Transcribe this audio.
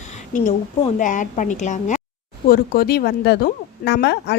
நீங்கள் உப்பு வந்து ஆட் பண்ணிக்கலாங்க. ஒரு கொதி வந்ததும் நம்ம.